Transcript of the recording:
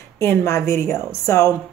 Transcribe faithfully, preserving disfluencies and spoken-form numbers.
in my videos. So.